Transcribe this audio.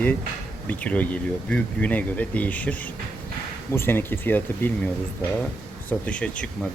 1 kilo geliyor. Büyüklüğüne göre değişir. Bu seneki fiyatı bilmiyoruz daha. Satışa çıkmadı.